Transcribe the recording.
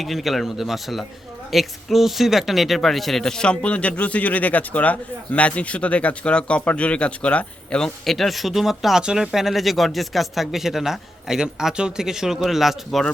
Green কালারের মধ্যে মাশাআল্লাহ এক্সক্লুসিভ একটা নেটের পার্টিশন। এটা সম্পূর্ণ জারদৌসি জরি দিয়ে কাজ করা, ম্যাচিং সুতা দিয়ে কাজ করা, কপার জরির কাজ করা। এবং এটার শুধুমাত্র আঁচলের প্যানেলে যে গর্জিয়াস কাজ থাকবে সেটা না, একদম আঁচল থেকে শুরু করে লাস্ট বর্ডার।